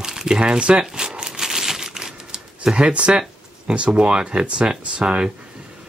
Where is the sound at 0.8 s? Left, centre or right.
Centre.